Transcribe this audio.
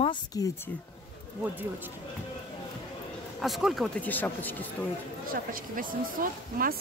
Маски эти. Вот, девочки. А сколько вот эти шапочки стоят? Шапочки 800, маски.